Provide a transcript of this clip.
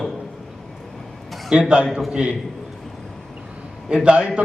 এর দায়িত্ব কে? এর দায়িত্ব।